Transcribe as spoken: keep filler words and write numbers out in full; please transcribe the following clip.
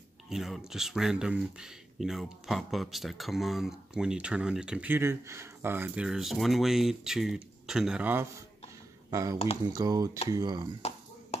You know, just random, you know, pop-ups that come on when you turn on your computer. Uh, there's one way to turn that off. Uh, we can go to um,